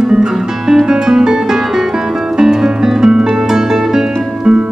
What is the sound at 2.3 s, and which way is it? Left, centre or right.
Music, centre.